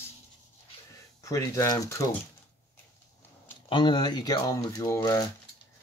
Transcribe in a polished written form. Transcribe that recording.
Pretty damn cool. I'm going to let you get on with your